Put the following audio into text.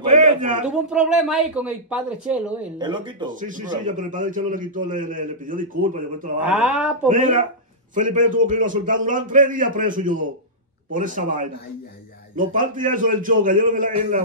Peña. Tuvo un problema ahí con el padre Chelo, él. Él lo quitó. Sí, pero el padre Chelo le quitó, le pidió disculpas, yo toda la vaina. Ah, pues mira, Felipe Peña tuvo que ir a soltar durante 3 días preso yo, por esa vaina. Ay, ay, ay. Los partes esos del show cayeron en la